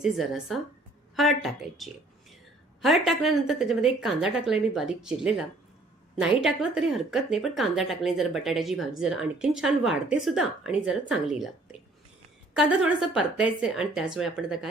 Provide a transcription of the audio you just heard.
जरासा हळद टाकायची. हळद टाकल्यानंतर त्याच्यामध्ये एक कांदा टाकलाय मी बारीक चिरलेला. नाही टाकला तरी हरकत नाही, पण कांदा टाकल्याने जरा बटाट्याची भाजी जरा आणखीन छान वाढते सुद्धा आणि जरा चांगली लागते. कांदा थोडासा परतायचा आणि त्याच वेळी आपण आता काय